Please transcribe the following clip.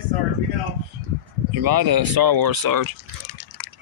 Sarge, we know. You buy the Star Wars, Sarge.